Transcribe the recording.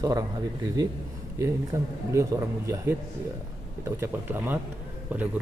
Seorang Habib Rizieq, ya ini kan beliau seorang mujahid, ya, kita ucapkan selamat pada guru.